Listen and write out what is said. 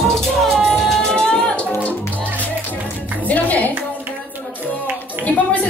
이렇게 힙합.